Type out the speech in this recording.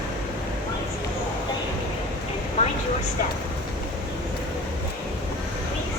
And mind your step. Please.